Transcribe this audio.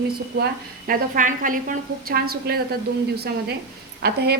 तुम्ही सुकवा, नाही तर फॅन खाली पण खूप छान सुकले जातात 2 दिवसामध्ये. आता हे.